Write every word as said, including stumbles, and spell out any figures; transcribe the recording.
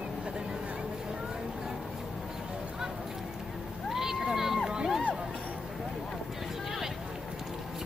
But then in that I don't mean the riding.